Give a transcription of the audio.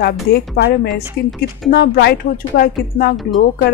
आप देख पा रहे हो मेरा स्किन कितना ब्राइट हो चुका है, कितना ग्लो कर।